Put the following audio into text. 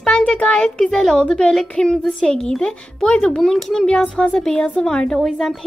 Bence gayet güzel oldu. Böyle kırmızı şey giydi. Bu arada bununkinin biraz fazla beyazı vardı. O yüzden pek